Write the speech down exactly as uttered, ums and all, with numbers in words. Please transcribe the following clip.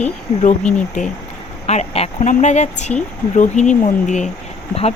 রোহিণীতে, আর এখন আমরা যাচ্ছি রোহিণী মন্দিরে। ভাব।